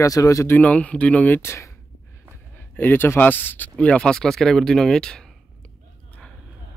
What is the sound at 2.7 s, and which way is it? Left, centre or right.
Speech, left.